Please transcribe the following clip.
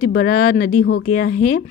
बड़ा नदी हो गया है।